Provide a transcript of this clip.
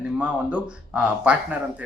ನಿಮ್ಮ ಒಂದು ಪಾರ್ಟ್ನರ್ ಅಂತ.